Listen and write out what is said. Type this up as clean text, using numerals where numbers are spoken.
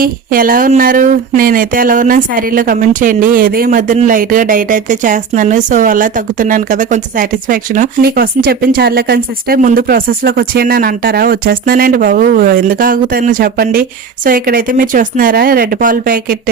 ఎలా ఉన్నారు? నేనైతే ఎలా ఉన్నాను శారీలో కమెంట్ చేయండి. ఏదో ఈ మధ్యన లైట్ గా డైట్ అయితే చేస్తున్నాను. సో అలా తగ్గుతున్నాను కదా, కొంచెం సాటిస్ఫాక్షన్. నీకోసం చెప్పించాలే కానీ సిస్టర్ ముందు ప్రాసెస్ లోకి వచ్చేయండి అని అంటారా? వచ్చేస్తున్నానండి బాబు, ఎందుకు ఆగుతాను చెప్పండి. సో ఇక్కడైతే మీరు చూస్తున్నారా రెడ్ పాల్ ప్యాకెట్.